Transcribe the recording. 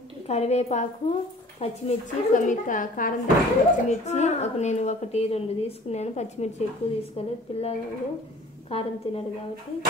కరివేపాకు, పచ్చిమిర్చి, కారం తగ్గ పచ్చిమిర్చి నేను 1-2 తీసుకున్నాను. పచ్చిమిర్చి ఎక్కువ తీసుకోలేదు, పిల్లలు కారం తినరు కాబట్టి.